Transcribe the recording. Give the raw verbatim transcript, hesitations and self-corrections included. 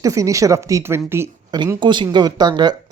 Finisher of T twenty. Rinku Singai விற்றாங்க.